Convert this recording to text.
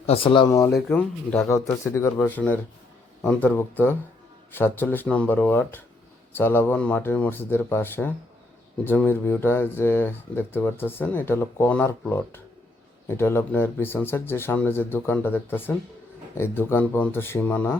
আসসালামু আলাইকুম। ঢাকা উত্তর সিটি কর্পোরেশনের অন্তর্ভুক্ত 47 নম্বর ওয়ার্ড, চালাবন মাটির মসজিদের পাশে জমির ভিউটা যে দেখতে পারতেছেন, এটা হলো কর্নার প্লট। এটা হলো আপনার পিছন সাইড, যে সামনে যে দোকানটা দেখতেছেন এই দোকান পর্যন্ত সীমানা।